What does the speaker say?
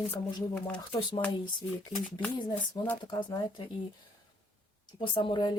Можливо, хтось має і свій якийсь бізнес. Вона така, знаєте, і по самореалізації.